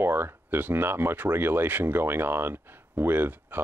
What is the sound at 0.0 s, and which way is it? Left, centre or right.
Speech, right.